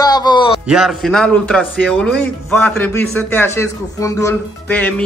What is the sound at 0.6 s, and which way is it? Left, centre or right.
A man's voice, centre.